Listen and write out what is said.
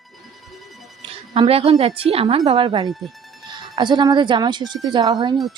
আমরা এখন যাচ্ছি আমার বাবার বাড়িতে। আসলে আমাদের জামাই ষষ্ঠীতে যাওয়া হয়নি।